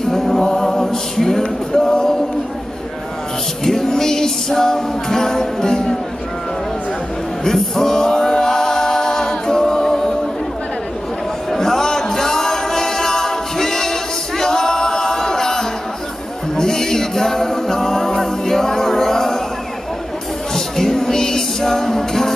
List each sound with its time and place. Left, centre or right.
0.1 s choir: centre
0.5 s a capella: centre
3.6 s music: centre
7.4 s music: centre
11.5 s music: centre
16.5 s a capella: centre
20.5 s music: centre